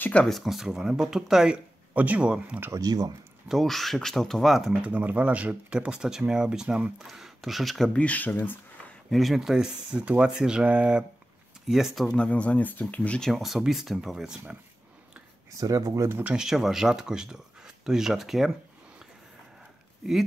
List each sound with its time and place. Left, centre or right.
0.0 s speech: centre
0.3 s speech: centre
2.0 s speech: centre
2.7 s speech: right
3.4 s speech: centre
4.8 s speech: centre
7.9 s speech: centre
9.1 s speech: centre
12.1 s speech: centre
13.2 s speech: centre
15.5 s speech: right
16.1 s speech: right
16.3 s speech: centre